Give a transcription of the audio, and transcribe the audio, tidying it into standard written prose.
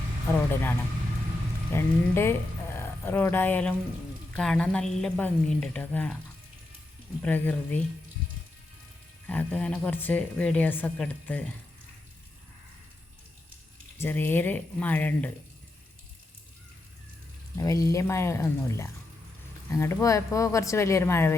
റോഡിനാണ്. രണ്ട് റോഡായാലും കാണാൻ നല്ല ഭംഗിയുണ്ട് കേട്ടോ. പ്രകൃതി അതൊക്കെ ഇങ്ങനെ കുറച്ച് വീഡിയോസൊക്കെ എടുത്ത്. ചെറിയൊരു മഴ ഉണ്ട്, വലിയ മഴ ഒന്നുമില്ല. അങ്ങോട്ട് പോയപ്പോൾ കുറച്ച് വലിയൊരു മഴ.